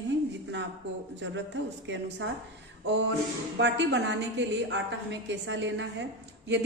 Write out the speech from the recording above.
हैं, जितना आपको ज़रूरत है उसके अनुसार। और बाटी बनाने के लिए आटा हमें कैसा लेना है, यदि